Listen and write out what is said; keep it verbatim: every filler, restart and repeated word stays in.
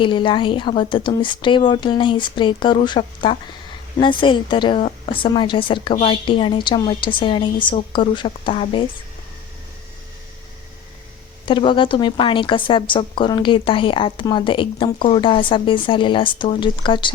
केलेला आहे. हवं तर तुम्ही स्प्रे बॉटलनेही स्प्रे करू शकता, नसेल तर असं माझ्यासारखं वाटी आणि चम्मचच्या सहाय्यानेही सोक करू शकता हा बेस. तर बघा तुम्ही पाणी कसं ॲब्झॉर्ब करून घेत आहे आतमध्ये, एकदम कोरडा असा बेस झालेला असतो. जितका छान.